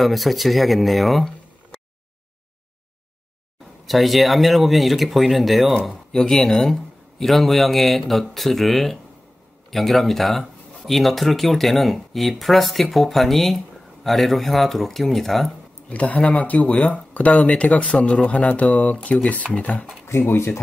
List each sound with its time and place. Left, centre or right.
0.0 s speech: centre
3.8 s speech: centre
15.9 s speech: left
20.1 s speech: left